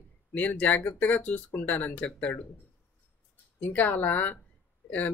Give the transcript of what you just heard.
నేను జాగ్రత్తగా చూసుకుంటానని చెప్తాడు. ఇంకా అలా.